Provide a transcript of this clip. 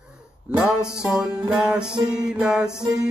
لا صول لا سي لا سي.